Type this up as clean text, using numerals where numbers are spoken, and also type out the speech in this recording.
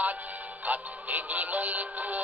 勝手に文句を。